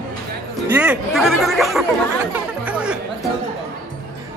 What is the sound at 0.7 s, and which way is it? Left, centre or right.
Speech, centre.